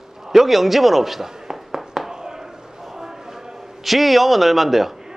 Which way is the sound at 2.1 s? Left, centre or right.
Centre.